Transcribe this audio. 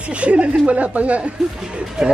Wala pa nga.